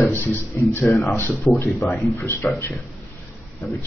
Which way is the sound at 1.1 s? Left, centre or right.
Left.